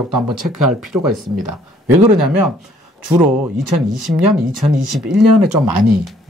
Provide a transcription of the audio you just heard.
한번 체크할 필요가 있습니다. 왜 그러냐면 주로 2020년, 2021년에 좀 많이